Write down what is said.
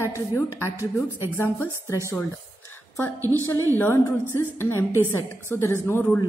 Attribute, attributes, examples, threshold. For initially learned rules is an empty set, so there is no rule.